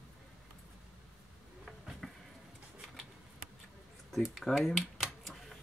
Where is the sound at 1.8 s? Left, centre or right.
Centre.